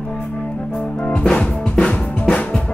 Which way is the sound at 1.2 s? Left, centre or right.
Centre.